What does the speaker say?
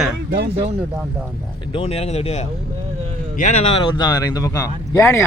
Down down down down down. Down இறங்குது அப்படியே. ஏனெல்லாம் வேற வருதான் வேற இந்த பக்கம். ஏனியா?